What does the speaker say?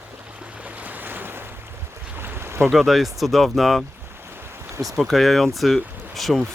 Pogoda jest cudowna, uspokajający szum.